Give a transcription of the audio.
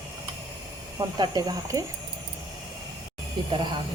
ಒಂದು ತಟ್ಟೆಗೆ ಹಾಕಿ ಈ ಥರ ಹಾಕಿ.